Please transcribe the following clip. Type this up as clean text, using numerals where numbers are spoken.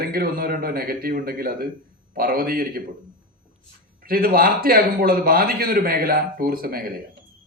ഏതെങ്കിലും ഒന്നോ രണ്ടോ നെഗറ്റീവ് ഉണ്ടെങ്കിൽ അത് പർവ്വതീകരിക്കപ്പെടുന്നു. പക്ഷെ ഇത് വാർത്തയാകുമ്പോൾ അത് ബാധിക്കുന്നൊരു മേഖല ടൂറിസം മേഖലയാണ്.